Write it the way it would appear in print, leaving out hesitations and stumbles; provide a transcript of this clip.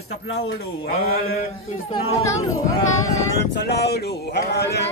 Tõstab laulu hääle, tõstab laulu hääle, rõõmsa laulu hääle.